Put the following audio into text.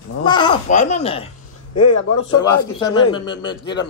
Não. Mas rapaz, mané. Ei, agora o senhor Eu acho que isso é mentira.